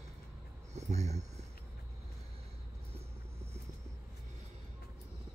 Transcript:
Ngayon.